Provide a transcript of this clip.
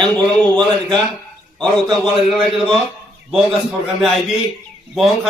Ang bolong walai rikha, oro ta walai rina nai tongo, bo wngkha sorkarni IB, bo wngkha.